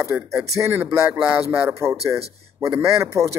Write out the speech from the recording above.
After attending the Black Lives Matter protest, when the man approached